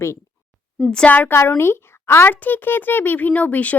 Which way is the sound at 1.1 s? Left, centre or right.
Left.